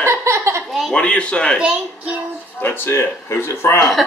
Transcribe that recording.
What do you say? Thank you. That's it. Who's it from?